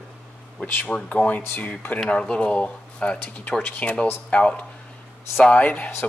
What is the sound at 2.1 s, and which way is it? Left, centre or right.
Speech, centre.